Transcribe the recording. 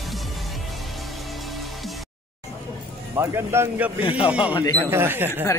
Magandang gabi.